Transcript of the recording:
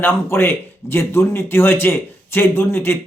নাম করে যে দুর্নীতি হয়েছে, সেই দুর্নীতির।